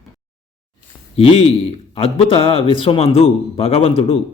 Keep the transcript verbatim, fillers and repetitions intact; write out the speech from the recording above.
ఈ అద్భుత విశ్వమందు భగవంతుడు.